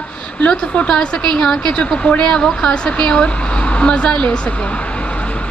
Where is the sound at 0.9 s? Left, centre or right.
Left.